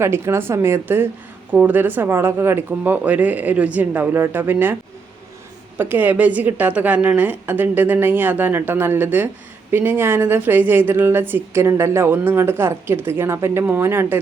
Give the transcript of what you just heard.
കടിക്കണ സമയത്ത് കൂടുതൽ സവാള ഒക്കെ കടിക്കുമ്പോൾ ഒരു രുചി ഉണ്ടാവില്ല കേട്ടോ. പിന്നെ ഇപ്പോൾ കാബേജ് കിട്ടാത്ത കാരണമാണ്, അതുണ്ടെന്നുണ്ടെങ്കിൽ അതാണ് കേട്ടോ നല്ലത്. പിന്നെ ഞാനത് ഫ്രൈ ചെയ്തിട്ടുള്ള ചിക്കൻ ഉണ്ടല്ലോ, ഒന്നും ഇങ്ങോട്ട് കറക്കി എടുത്തേക്കാണ്. അപ്പോൾ എന്റെ മോനാണ്.